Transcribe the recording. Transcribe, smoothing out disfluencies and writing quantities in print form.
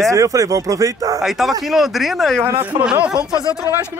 Eu falei, vamos aproveitar. Aí tava aqui em Londrina e o Renato falou, não, vamos fazer uma trollagem com o